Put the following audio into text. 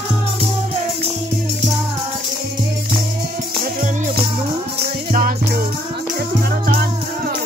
नचना नहीं है बबलू, डांस करो डांस।